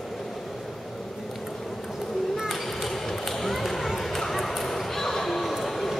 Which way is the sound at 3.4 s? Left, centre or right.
Centre.